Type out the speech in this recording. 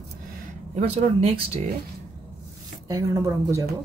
এবার চলো নেক্সটে 11 নম্বর অঙ্ক যাব।